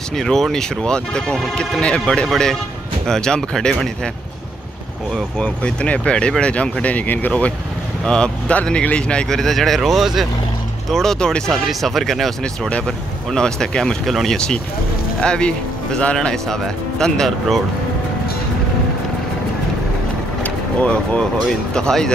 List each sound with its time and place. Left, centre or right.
0.2 s speech: centre
5.4 s speech: centre
20.4 s vehicle: centre
21.7 s speech: centre